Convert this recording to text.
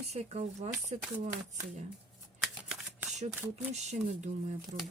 Яка у вас ситуація? Що тут мужчина думає про